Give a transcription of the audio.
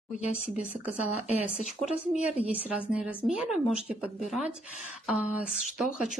Я себе заказала эсочку размер, есть разные размеры, можете подбирать. Что хочу